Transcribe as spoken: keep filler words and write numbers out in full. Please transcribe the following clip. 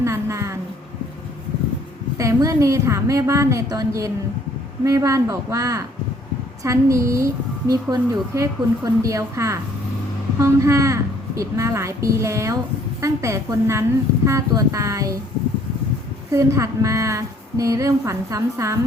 นานๆ แต่เมื่อเนถามแม่บ้านในตอนเย็น แม่บ้านบอกว่า ชั้นนี้มีคนอยู่แค่คุณคนเดียวค่ะ ห้องห้าปิดมาหลายปีแล้ว ตั้งแต่คนนั้นฆ่าตัวตาย คืนถัดมาเนเริ่มฝันซ้ำๆ